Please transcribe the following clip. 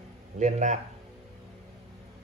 Liên lạc.